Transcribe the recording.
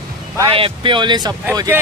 भाई हैप्पी होली सबको।